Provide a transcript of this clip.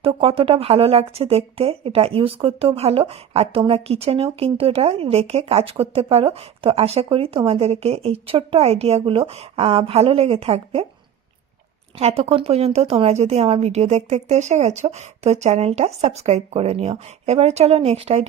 তো কতটা ভালো লাগছে দেখতে, এটা ইউজ করতেও ভালো, আর তোমরা কিচেনেও কিন্তু এটা রেখে কাজ করতে পারো। তো আশা করি তোমাদেরকে এই ছোট্ট আইডিয়াগুলো ভালো লেগে থাকবে। এতক্ষণ পর্যন্ত তোমরা যদি আমার ভিডিও দেখতে দেখতে এসে গেছো, তো চ্যানেলটা সাবস্ক্রাইব করে নিও। এবারে চলো নেক্সট আইডিয়া।